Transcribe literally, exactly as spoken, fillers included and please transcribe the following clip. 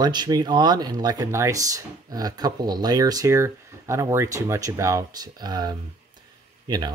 Lunch meat on in like a nice uh, couple of layers here. I don't worry too much about, um, you know,